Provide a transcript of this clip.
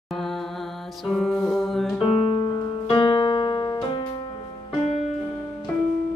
솔.